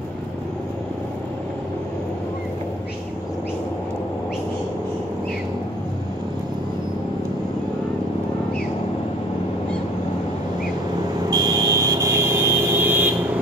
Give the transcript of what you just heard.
(no speech)